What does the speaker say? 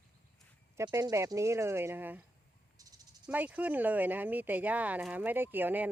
จะเป็นแบบนี้เลยนะคะ ไม่ขึ้นเลยนะคะ มีแต่หญ้านะคะ ไม่ได้เกี่ยวแน่